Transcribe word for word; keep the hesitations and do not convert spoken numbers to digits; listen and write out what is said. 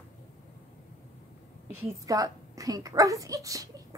He's got pink rosy cheeks.